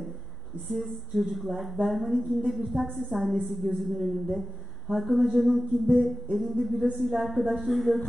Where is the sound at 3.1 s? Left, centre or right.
Centre.